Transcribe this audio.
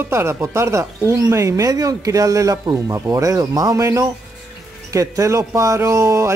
Tarda? Pues tarda un mes y medio en criarle la pluma. Por eso, más o menos, que estén los pájaros.